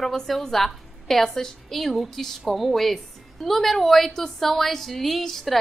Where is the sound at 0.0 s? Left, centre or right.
Centre.